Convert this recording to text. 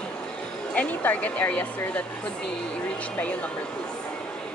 Any target areas, sir, that could be reached by yung number 2?